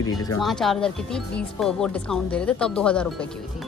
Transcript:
वहाँ 4000 की थी, 20 पर वो डिस्काउंट दे रहे थे, तब 2000 रुपये की हुई थी।